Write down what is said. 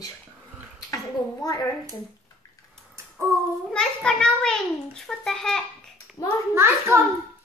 I haven't gone white or anything. Oh, mine's gone orange. What the heck? Mine's gone.